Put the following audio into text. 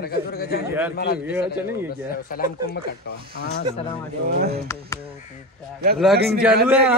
यार ये अच्छा नहीं है क्या? सलाम को मत कटो। हाँ, अस्सलाम वालेकुम। व्लॉगिंग चालू है।